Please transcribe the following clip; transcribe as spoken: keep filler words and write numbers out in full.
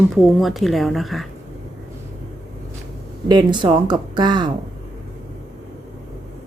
มพูงวดที่แล้วนะคะ เด่นสองกับเก้า